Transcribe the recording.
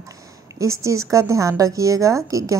इस चीज़ का ध्यान रखिएगा कि।